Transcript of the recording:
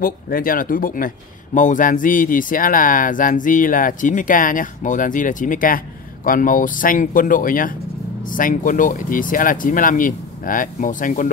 Bụng lên cho là túi bụng này. Màu dàn di thì sẽ là dàn di là 90k nhá, màu dàn di là 90k. Còn màu xanh quân đội nhá, xanh quân đội thì sẽ là 95.000. Đấy, màu xanh quân đội.